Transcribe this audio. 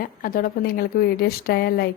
അതോടൊപ്പം നിങ്ങൾക്ക് വീഡിയോ ഇഷ്ടമായാൽ ലൈക്ക്.